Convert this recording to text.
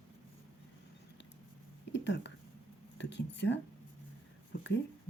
І так, до кінця, поки